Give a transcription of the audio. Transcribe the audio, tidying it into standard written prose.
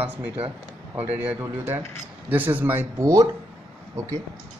Transmitter, already I told you that. This is my board. Okay.